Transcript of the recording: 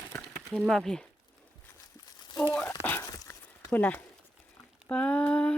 เห็นบ่พี่ โอ้ย พุ่นนะ ป้า